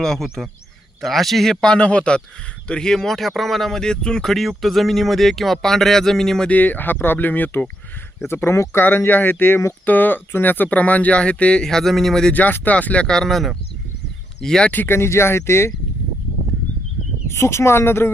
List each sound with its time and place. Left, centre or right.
0.0 s speech: centre
1.6 s speech: left; by 3.8 s centre
3.8 s speech: centre
6.5 s speech: left
8.3 s speech: left
8.8 s speech: left
11.6 s speech: centre
12.3 s speech: left
13.1 s speech: centre
14.4 s speech: centre
14.8 s speech: left
17.2 s speech: left